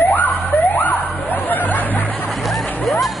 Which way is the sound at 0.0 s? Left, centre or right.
Left.